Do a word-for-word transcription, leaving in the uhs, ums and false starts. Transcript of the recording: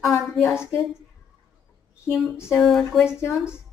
And we asked him several questions.